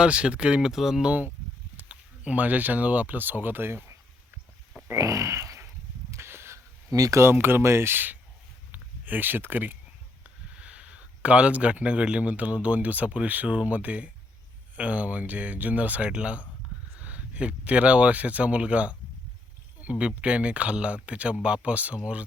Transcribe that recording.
शेतकरी मित्रांनो, माझ्या चॅनलवर आपलं स्वागत आहे. मी कळमकर महेश, एक शेतकरी. कालच घटना घडली मित्रांनो, 2 दिवसापूर्वी शिरूरमध्ये, म्हणजे जुन्नर साईडला एक 13 वर्षाचा मुलगा बिबट्याने खाल्ला त्याच्या बापासमोर.